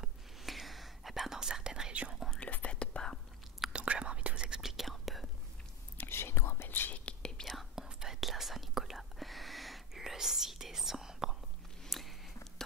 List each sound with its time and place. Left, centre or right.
0.0 s whispering: centre
2.1 s whispering: centre
2.4 s whispering: left
3.7 s whispering: centre
4.6 s whispering: centre
6.0 s whispering: left
7.1 s whispering: centre
7.7 s whispering: centre
11.8 s a sound: centre